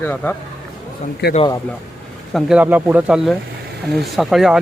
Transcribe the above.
जातात. संकेत बघा आपला, संकेत आपला पुढं चाललो आहे आणि सकाळी.